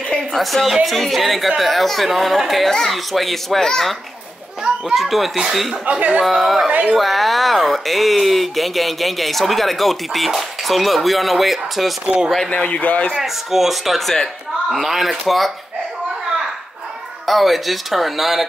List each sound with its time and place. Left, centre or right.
0.4 s speech: centre
4.9 s speech: centre
5.9 s speech: right
6.2 s speech: centre
6.7 s speech: right
7.0 s speech: centre
12.5 s a man's voice: left
13.2 s speech: centre
17.3 s speech: centre